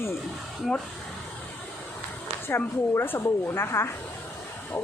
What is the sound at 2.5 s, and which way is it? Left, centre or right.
A woman's voice, left.